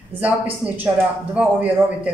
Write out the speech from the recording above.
Zapisničara, 2 ovjerovitelja.